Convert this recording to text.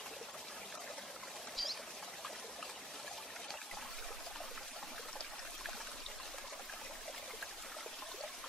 (no speech)